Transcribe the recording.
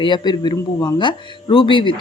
நிறைய பேர் விரும்புவாங்க. Ruby with.